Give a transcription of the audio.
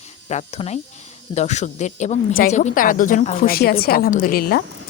প্রার্থনাই দর্শকদের এবং যাই হোক, তারা দুজন খুশি আছে আলহামদুলিল্লাহ।